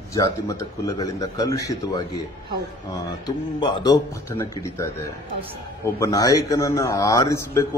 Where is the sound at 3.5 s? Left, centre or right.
Centre.